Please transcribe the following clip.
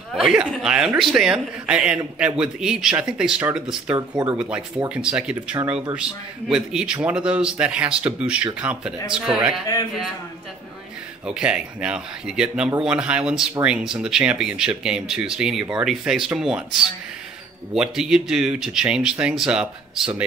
Oh, yeah, I understand. And with each, I think they started this third quarter with like 4 consecutive turnovers. Right. With each one of those, that has to boost your confidence, correct? Every time. Definitely. Okay, now you get number 1 Highland Springs in the championship game Tuesday, and you've already faced them once. Right. What do you do to change things up so maybe